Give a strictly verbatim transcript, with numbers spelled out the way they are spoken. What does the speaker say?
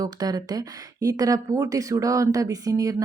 ಹೋಗ್ತಾ ಇರುತ್ತೆ. ಈ ಥರ ಪೂರ್ತಿ ಸುಡೋ ಅಂಥ ಬಿಸಿ ನೀರನ್ನ.